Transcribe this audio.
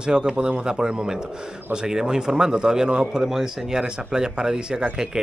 Consejo que podemos dar por el momento. Os seguiremos informando. Todavía no os podemos enseñar esas playas paradisíacas que